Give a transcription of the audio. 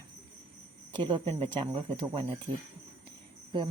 เช็ดรถเป็นประจำก็คือทุกวันอาทิตย์ เพื่อ